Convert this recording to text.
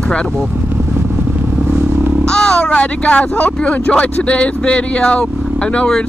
Incredible. Alrighty guys, hope you enjoyed today's video. I know we're